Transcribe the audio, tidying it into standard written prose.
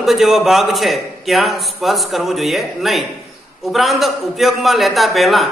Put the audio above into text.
જેવો ભાગ છે ત્યાં સ્પર્શ કરવો જોઈએ નહીં. ઉપરાંત ઉપયોગમાં લેતા પહેલા.